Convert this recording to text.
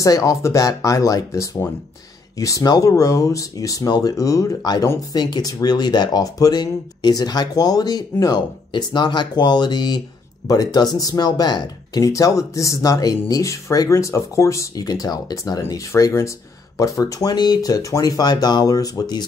Say off the bat, I like this one. You smell the rose, you smell the oud. I don't think it's really that off-putting. Is it high quality? No, it's not high quality, but it doesn't smell bad. Can you tell that this is not a niche fragrance? Of course you can tell it's not a niche fragrance, but for $20 to $25, what these